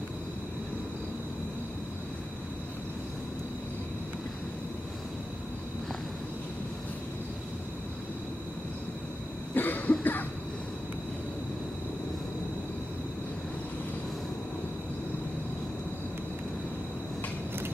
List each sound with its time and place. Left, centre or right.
9.5 s cough: left